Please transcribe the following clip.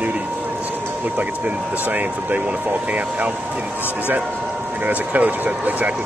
Duty looked like it's been the same from day one of fall camp. How is that, as a coach, is that exactly